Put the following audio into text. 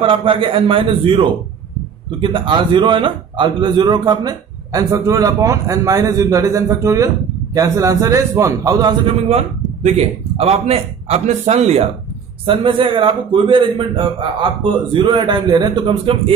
पर आपका आ गया n minus 0, तो कितना are 0 है ना, are plus 0 रखा आपने, n factorial upon n minus 0, that is n factorial, cancel, answer is 1। How the answer coming 1? देखिए अब आपने सन लिया, सन में से अगर आपको कोई भी अरेंजमेंट आप 0 या टाइम ले रहे हैं तो कम से कम।